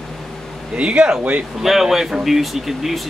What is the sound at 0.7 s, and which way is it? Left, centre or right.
Speech, right.